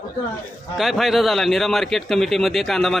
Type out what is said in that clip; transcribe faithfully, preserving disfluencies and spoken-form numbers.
काय फायदा झाला नीरा मार्केट कमिटीमध्ये कांदा?